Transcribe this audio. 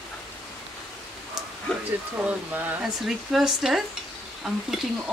As requested, I'm putting